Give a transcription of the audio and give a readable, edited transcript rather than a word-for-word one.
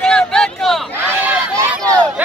ಬೇಕು.